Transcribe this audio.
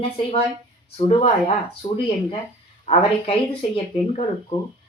செய்வாய்? சுடுவாயா? சுடு என்க. அவரை கைது செய்ய பெண்களுக்கோ?